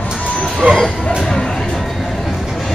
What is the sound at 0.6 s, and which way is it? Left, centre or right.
Speech, right.